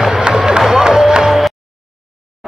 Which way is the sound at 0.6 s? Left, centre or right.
Centre.